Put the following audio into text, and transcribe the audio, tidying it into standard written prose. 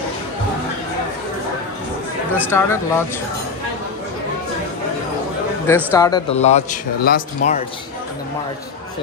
They started the lodge last March, in the March.